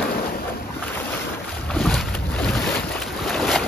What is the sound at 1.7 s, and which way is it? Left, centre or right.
Boat, centre.